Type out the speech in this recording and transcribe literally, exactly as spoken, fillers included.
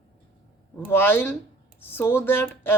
While, so that.